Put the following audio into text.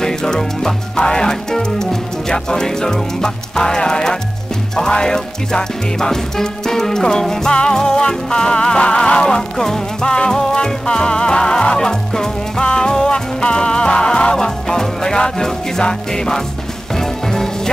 Rumba, aye aye. Japanese rumba, aye aye aye. Ohayo gozaimasu. Konbanwa, konbanwa, konbanwa. Arigatou gozaimasu.